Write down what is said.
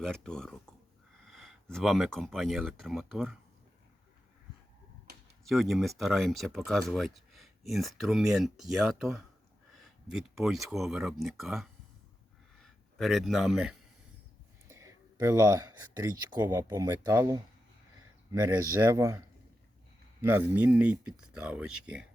Року. З вами компанія Електромотор. Сьогодні ми стараємося показувати інструмент Ято від польського виробника. Перед нами пила стрічкова по металу, мережева на змінній підставочці.